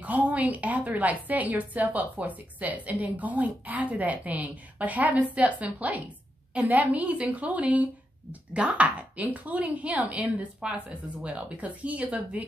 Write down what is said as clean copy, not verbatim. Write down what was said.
Going after, like setting yourself up for success and then going after that thing, but having steps in place. And that means including God, including him in this process as well, because he is a